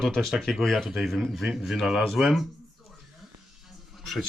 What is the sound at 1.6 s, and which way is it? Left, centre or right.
Speech, centre.